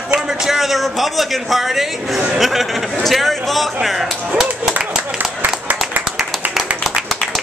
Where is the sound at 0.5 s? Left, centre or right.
Centre.